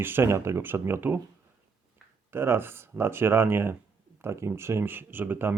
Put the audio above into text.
Niszczenia tego przedmiotu. Teraz nacieranie takim czymś, żeby ta